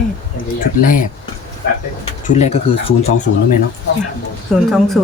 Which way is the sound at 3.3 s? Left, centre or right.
Left.